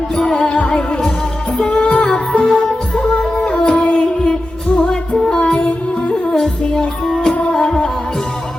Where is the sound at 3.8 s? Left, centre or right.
Left.